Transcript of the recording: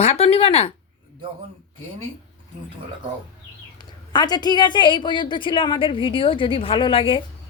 ভাতও নিবা না? যখন খেয়ে নি, তুমি তোমরা খাও। আচ্ছা ঠিক আছে, এই পর্যন্ত ছিল আমাদের ভিডিও। যদি ভালো লাগে।